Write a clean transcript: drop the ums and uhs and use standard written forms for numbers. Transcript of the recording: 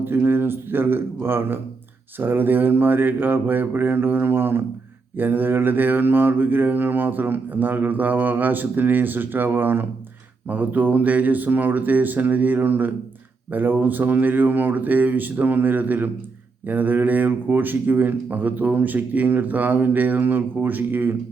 അത്യുന്നതനും സ്തുത്യർഹനുമാണ്. സകല ദേവന്മാരേക്കാൾ ഭയപ്പെടേണ്ടവനുമാണ്. ജനതകളുടെ ദേവന്മാർ വിഗ്രഹങ്ങൾ മാത്രം. എന്നാൽ കർത്താവ് ആകാശത്തിന്റെയും സൃഷ്ടാവാണ്. മഹത്വവും തേജസ്സും അവിടുത്തെ സന്നിധിയിലുണ്ട്. ബലവും സൗന്ദര്യവും അവിടുത്തെ വിശുദ്ധ മന്ദിരത്തിലും. ജനതകളെ ഉദ്ഘോഷിക്കുവിൻ, മഹത്വവും ശക്തിയും കർത്താവിന്റേതെന്ന് ഉദ്ഘോഷിക്കുവിൻ.